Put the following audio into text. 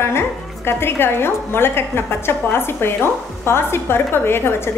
கத்திரிக்காயும் முளைக்கட்டின பச்சை பாசி பயிரும் பாசி பருப்பை வேக வச்சது.